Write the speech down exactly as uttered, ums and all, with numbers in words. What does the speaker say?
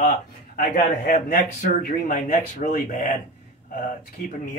Uh, I gotta have neck surgery. My neck's really bad. Uh, it's keeping me